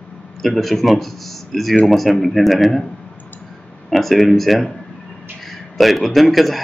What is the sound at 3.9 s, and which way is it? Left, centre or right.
A man's voice, centre.